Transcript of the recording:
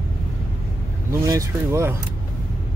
Illuminates pretty well.